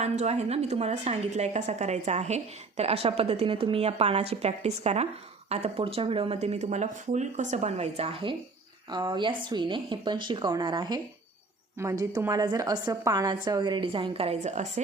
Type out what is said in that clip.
पान जो आहे ना, मी तुम्हाला सांगितलं आहे कसा करायचा आहे. तर अशा पद्धतीने तुम्ही या पानाची प्रॅक्टिस करा. आता पुढच्या व्हिडिओमध्ये मी तुम्हाला फूल कसं बनवायचं आहे या सुईने हे पण शिकवणार आहे. म्हणजे तुम्हाला जर असं पानाचं वगैरे डिझाईन करायचं असेल.